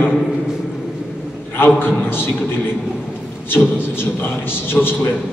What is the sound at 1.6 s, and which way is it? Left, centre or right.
A man's voice, left.